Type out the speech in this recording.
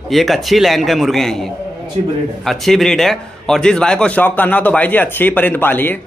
ये एक अच्छी लाइन के मुर्गे हैं, ये अच्छी ब्रीड है, अच्छी ब्रीड है। और जिस भाई को शौक करना हो तो भाई जी अच्छी परिंद पालिए।